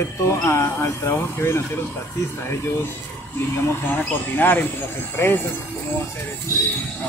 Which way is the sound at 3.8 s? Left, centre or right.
Left.